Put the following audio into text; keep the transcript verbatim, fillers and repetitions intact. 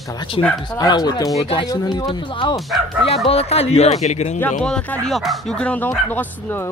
Tá latindo, Cris. Ah lá, tem um outro latindo ali também. Outro lá, ó. E a bola tá ali, ó. Pior aquele grandão. E a bola tá ali, ó. E o grandão, nossa, não.